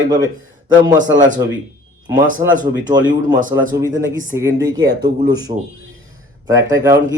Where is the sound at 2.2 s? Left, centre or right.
Right.